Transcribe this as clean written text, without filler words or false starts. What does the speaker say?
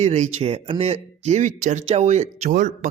રહી છે અને જેવી ચર્ચાઓએ જોર.